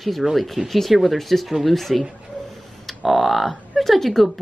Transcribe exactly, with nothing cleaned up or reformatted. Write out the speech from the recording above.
She's really cute. She's here with her sister Lucy. Aw, you're such a good